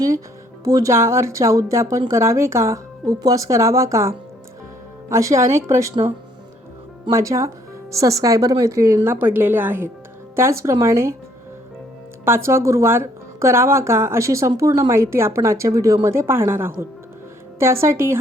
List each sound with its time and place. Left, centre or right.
0.6 s speech: right
0.9 s a woman's voice: right
7.1 s a woman's voice: right
9.0 s a woman's voice: right
10.3 s speech: right
12.2 s speech: right